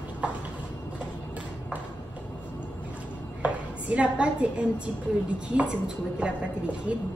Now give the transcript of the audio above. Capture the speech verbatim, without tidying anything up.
Si la pâte est un petit peu liquide, si vous trouvez que la pâte est liquide,